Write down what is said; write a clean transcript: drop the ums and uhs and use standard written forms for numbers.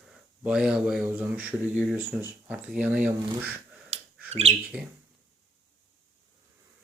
Baya baya uzamış. Şöyle görüyorsunuz. Artık yana yamulmuş. Şuradaki.